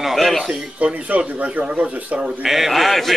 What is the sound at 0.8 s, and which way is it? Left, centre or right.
A man's voice, right.